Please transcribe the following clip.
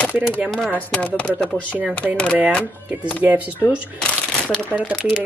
Πήρα για μας να δω πρώτα πώς είναι, αν θα είναι ωραία και τις γεύσεις τους. Αυτά εδώ πέρα τα πήρα.